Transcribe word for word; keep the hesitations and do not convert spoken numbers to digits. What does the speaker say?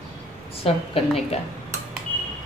सर्व करने का।